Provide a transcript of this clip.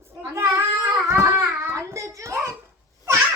안 되죠? 안 되죠?